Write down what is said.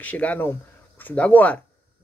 Que chegar, não. Vou estudar agora.